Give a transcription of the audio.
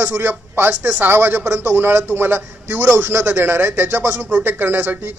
सूर्य 5 ते 6 वाजेपर्यंत उन्हाळ्यात तुम्हाला तीव्र उष्णता देणार आहे, त्याच्यापासून प्रोटेक्ट करण्यासाठी.